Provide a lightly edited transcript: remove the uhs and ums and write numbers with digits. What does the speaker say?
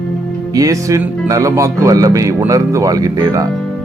இயேசுவின் நலமாக்கு வல்லமையை உணர்ந்து வாழ்கின்றேனா?